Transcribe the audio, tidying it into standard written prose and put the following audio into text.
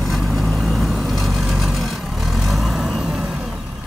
(no speech)